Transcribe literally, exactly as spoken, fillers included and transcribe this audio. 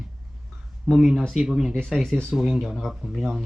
บ่มีแนวซีดบ่มีหยังได้ใส่เสื้อสู้อย่างเดียวนะครับผมพี่น้อง